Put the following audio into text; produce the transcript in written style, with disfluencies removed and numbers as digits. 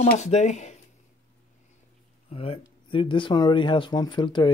Tomasday. All right, this one already has one filter